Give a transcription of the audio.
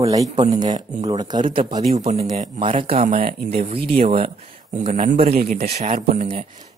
Like பண்ணுங்க, உங்களோட கருத்தை பதிவு பண்ணுங்க. மறக்காம இந்த வீடியோவை உங்க நண்பர்கள்கிட்ட ஷேர் பண்ணுங்க.